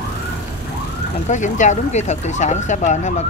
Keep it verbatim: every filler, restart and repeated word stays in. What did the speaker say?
Mình có kiểm tra đúng kỹ thuật thì xài nó sẽ bền hơn bà.